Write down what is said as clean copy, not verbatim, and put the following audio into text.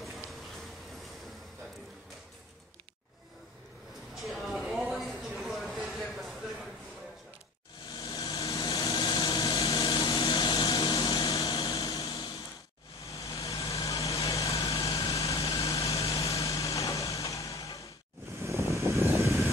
Ovo isto koje treba.